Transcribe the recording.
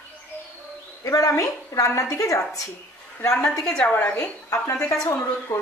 এবার আমি রান্নার দিকে যাচ্ছি। রান্নার দিকে যাওয়ার আগে আপনাদের কাছে অনুরোধ করব।